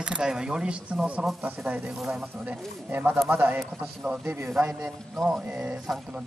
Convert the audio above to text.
世代はより質の揃った世代でございますので、まだまだ今年のデビュー、来年の産駒の。